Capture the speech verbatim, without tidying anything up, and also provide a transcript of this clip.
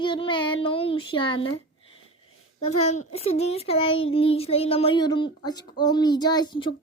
Yorum eğer ne olmuş yani. Zaten istediğiniz kadar linçleyin ama yorum açık olmayacağı için çok.